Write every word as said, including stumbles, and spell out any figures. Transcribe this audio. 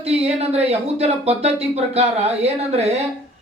ಏನಂದ್ರೆ, ಯಹೂದ್ಯರ ಪದ್ಧತಿ ಪ್ರಕಾರ ಏನಂದ್ರೆ.